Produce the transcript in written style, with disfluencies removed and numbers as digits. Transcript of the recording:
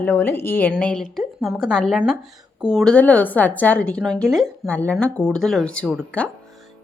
നല്ലപോലെ ഈ എണ്ണയിലിട്ട് നമുക്ക് നല്ലെണ്ണ കൂടുതൽ ദിവസം അച്ചാറിരിക്കണമെങ്കിൽ നല്ലെണ്ണ കൂടുതൽ ഒഴിച്ചു കൊടുക്കുക.